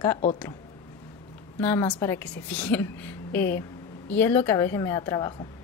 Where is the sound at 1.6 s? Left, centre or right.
Centre.